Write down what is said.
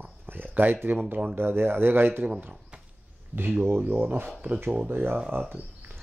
గాయత్రి మంత్రం అంటే అదే గాయత్రి మంత్రం. ధియో యోనః ప్రచోదయాత్.